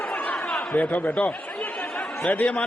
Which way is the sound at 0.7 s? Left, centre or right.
Left.